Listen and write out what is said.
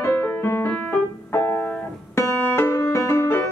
(no speech)